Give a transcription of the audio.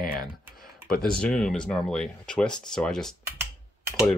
But the zoom is normally a twist, so I just put it